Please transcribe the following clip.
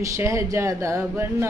शहजादा वरना।